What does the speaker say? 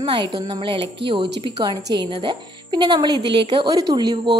നന്നായിട്ടൊന്ന് നമ്മൾ ഇളക്കി യോജിപ്പിക്കുകയാണ് ചെയ്യുന്നത്. പിന്നെ നമ്മൾ ഇതിലേക്ക് ഒരു തുള്ളി